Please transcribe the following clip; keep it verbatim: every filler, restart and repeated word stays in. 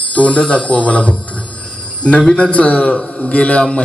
तोंड दाखवा मला फक्त. नवीनच अं, गेल्या.